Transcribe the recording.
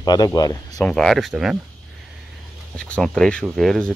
Agora. São vários, tá vendo? Acho que são 3 chuveiros e